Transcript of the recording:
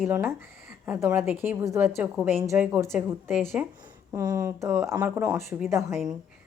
না। তোমরা দেখেই বুঝতে পারছো খুব এনজয় করছে ঘুরতে এসে। তো আমার কোনো অসুবিধা হয়নি।